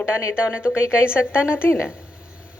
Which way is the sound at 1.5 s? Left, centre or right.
Left.